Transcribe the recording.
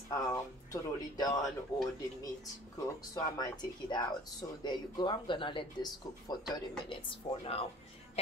totally done or the meat cooked, so I might take it out. So there you go. I'm gonna let this cook for 30 minutes for now.